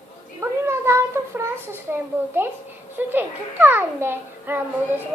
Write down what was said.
Bunun adı artık Fransız Rainbow Dash. Çünkü iki tane Rainbow Dash.